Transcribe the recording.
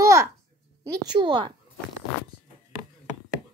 Ничего.